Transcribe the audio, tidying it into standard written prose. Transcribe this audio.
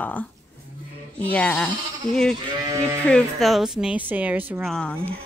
Yeah, you proved those naysayers wrong.